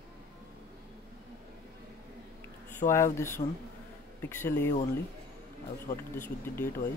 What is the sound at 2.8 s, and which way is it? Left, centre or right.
Speech, left.